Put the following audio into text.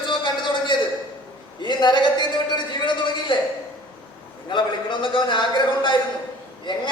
കണ്ടു തുടങ്ങിയത്. ഈ നരകത്തിൽ നിന്ന് വിട്ടൊരു ജീവിതം തുടങ്ങിയില്ലേ? നിങ്ങളെ വിളിക്കണമെന്നൊക്കെ അവൻ ആഗ്രഹം ഉണ്ടായിരുന്നു. എങ്ങനെ?